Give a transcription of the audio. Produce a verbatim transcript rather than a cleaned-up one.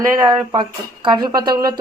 আর কাঁঠাল পাতাগুলো।